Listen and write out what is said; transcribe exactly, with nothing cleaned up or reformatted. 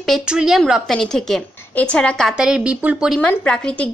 Petroleum রপ্তানি থেকে। এছাড়া কাতারের বিপুল পরিমাণ প্রাকৃতিক।